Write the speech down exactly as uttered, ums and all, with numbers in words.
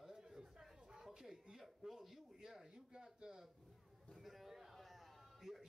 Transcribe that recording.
Okay, yeah, well, you, yeah, you got, uh, yeah.